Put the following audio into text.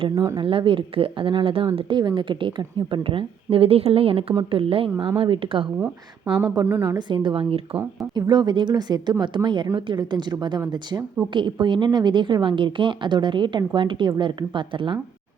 நல்லாவே இருக்குது. அதனால தான் வந்துட்டு இவங்க கிட்டேயே கண்டினியூ பண்ணுறேன். இந்த விதைகள்லாம் எனக்கு மட்டும் இல்லை, எங்கள் மாமா வீட்டுக்காகவும் மாமா பொண்ணும் நானும் சேர்ந்து வாங்கியிருக்கோம். இவ்வளோ விதைகளும் சேர்த்து மொத்தமாக 275 ரூபாய் தான் வந்துச்சு. ஓகே, இப்போ என்னென்ன விதைகள் வாங்கியிருக்கேன், அதோட rate and quantity எவ்வளோ இருக்குன்னு பார்த்துடலாம்.